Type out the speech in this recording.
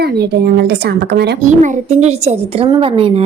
ഇതാണ് കേട്ടോ ഞങ്ങളുടെ ചാമ്പക്ക മരം. ഈ മരത്തിന്റെ ഒരു ചരിത്രം എന്ന് പറഞ്ഞു കഴിഞ്ഞാൽ